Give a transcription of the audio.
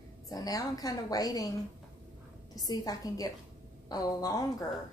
So now I'm kind of waiting to see if I can get a longer.